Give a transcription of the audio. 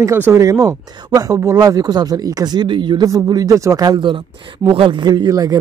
Ninka usoo wareegan mo wax walbo Lavia ku saabsan iyo Caicedo iyo Liverpool iyo Chelsea waa ka hadli doonaa muuqaalka kaliya ilaa.